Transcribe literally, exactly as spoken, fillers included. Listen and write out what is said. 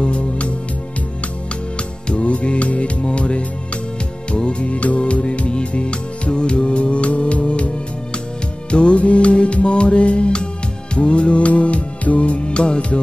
Tugit more ogilor mide suro, tugit more pulor tumbajo.